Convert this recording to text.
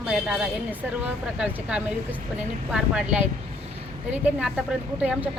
दादा यांनी सर्व प्रकारचे कामे विकसितपणे नीट पार पाडले आहेत. तरी त्यांनी आतापर्यंत कुठे आमच्या.